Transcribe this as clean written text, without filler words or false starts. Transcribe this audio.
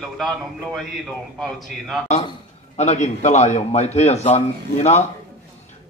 Lou dan omlou ahi lawm pau chihna. Ana gingta lai om maithei a, zan in a.